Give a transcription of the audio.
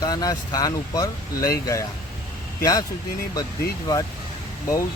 પોતાના સ્થાન ઉપર લઈ ગયા. ત્યાં સુધીની બધી જ વાત બહુ.